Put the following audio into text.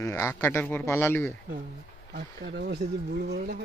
আখ কাটার পর পালা লিবে। হ্যাঁ, আখ কাটার পর সে যে বুড়ো বড়।